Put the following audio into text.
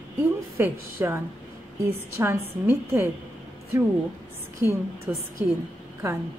Infection is transmitted through skin-to-skin contact.